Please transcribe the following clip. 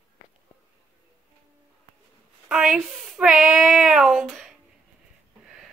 I failed.